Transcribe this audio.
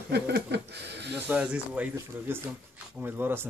دوستای عزیز، وحید فروغی هستم. امیدوار هستم.